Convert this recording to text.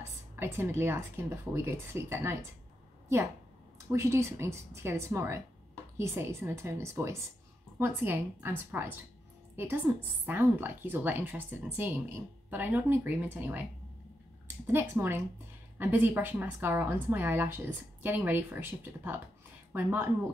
I timidly ask him before we go to sleep that night. Yeah, we should do something together tomorrow, he says in a toneless voice. Once again, I'm surprised. It doesn't sound like he's all that interested in seeing me, but I nod in agreement anyway. The next morning, I'm busy brushing mascara onto my eyelashes, getting ready for a shift at the pub, when Martin walks